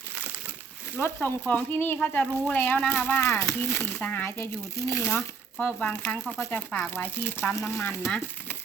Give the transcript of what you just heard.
รถส่งของที่นี่เขาจะรู้แล้วนะคะ ว่าทีมสี่สหายจะอยู่ที่นี่เนาะเพราะบางครั้งเขาก็จะฝากไว้ที่ปั๊มน้ำมันนะ